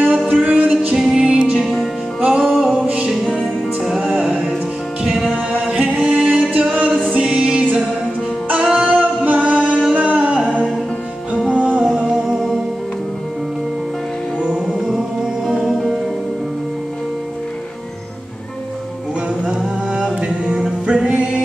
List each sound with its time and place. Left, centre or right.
0.3 s music: right
0.9 s music: centre
1.2 s music: right
1.6 s music: centre
2.2 s music: right
5.0 s music: centre
5.6 s a capella: right
7.2 s music: centre
8.7 s a capella: right
9.9 s music: right
15.4 s music: centre
20.2 s a capella: centre